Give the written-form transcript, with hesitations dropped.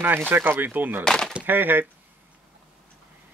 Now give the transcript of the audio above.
Näihin sekaviin tunnelmiin. Hei hei!